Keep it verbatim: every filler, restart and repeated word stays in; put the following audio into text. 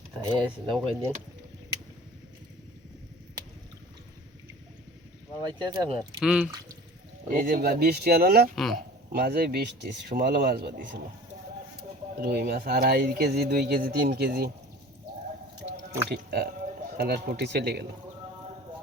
তাই আসছিলাম কয়েকদিন। আমার বাচ্চা আছে আপনার? হুম। এই যে বা- বৃষ্টি হলো না, হুম। মাঝে বৃষ্টি সমালো মাছ বাঁধিছিল, রুই মাছ আড়াই কেজি, দুই কেজি, তিন কেজি। পুঁটি, শালার পুঁটি চলে গেল।